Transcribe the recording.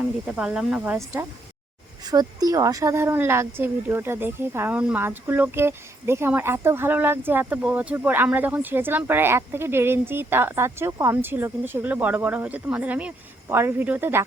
আমি দিতে পারলাম না ভয়েসটা। সত্যি অসাধারণ লাগছে ভিডিওটা দেখে, কারণ মাছগুলোকে দেখে আমার এত ভালো লাগছে। এত বছর পর আমরা যখন ছেড়েছিলাম প্রায় 1 থেকে 1.5 ইঞ্চি, তার চেয়েও কম ছিল, কিন্তু সেগুলো বড় বড় হয়েছে। তোমাদের আমি পরের ভিডিওতে।